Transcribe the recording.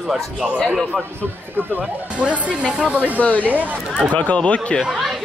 Var şimdi ama. Öyle ufak bir çok sıkıntı var. Burası ne kalabalık böyle. O kadar kalabalık ki.